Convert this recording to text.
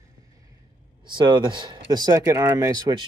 So the second RMA switch